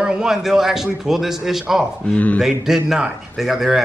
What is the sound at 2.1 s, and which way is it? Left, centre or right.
Speech, centre.